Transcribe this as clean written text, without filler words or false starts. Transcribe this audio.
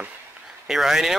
Hey Ryan, you know